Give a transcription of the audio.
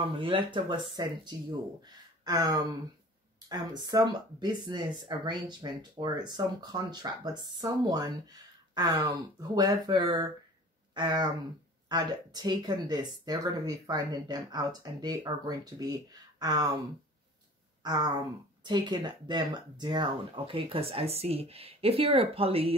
Letter was sent to you. Some business arrangement or some contract, but someone, whoever had taken this, they're going to be finding them out, and they are going to be taking them down, okay? Because I see if you're a police